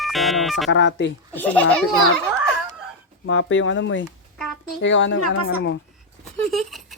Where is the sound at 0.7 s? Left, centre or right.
Left.